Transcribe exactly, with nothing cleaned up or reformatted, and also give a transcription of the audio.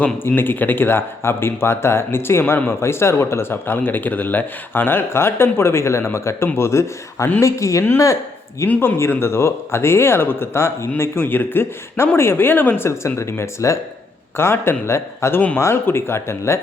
இன்றைக்கி கிடைக்குதா அப்படின்னு பார்த்தா நிச்சயமாக நம்ம ஃபைவ் ஸ்டார் ஹோட்டலில் சாப்பிட்டாலும் கிடைக்கிறது இல்லை. ஆனால் காட்டன் புடவைகளை நம்ம கட்டும்போது அன்னைக்கு என்ன இன்பம் இருந்ததோ அதே அளவுக்கு தான் இன்றைக்கும் இருக்குது. நம்முடைய வேலவன் சில்க்ஸ் அண்ட் ரெடிமேட்ஸில் காட்டனில், அதுவும் மால்குடி காட்டனில்.